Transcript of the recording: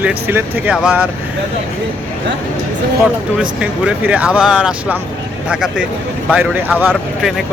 সিলেট থেকে আবার টুরিস্ট নিয়ে ঘুরে ফিরে আবার আসলাম ঢাকাতে, বাই রোডে আবার ট্রেনে।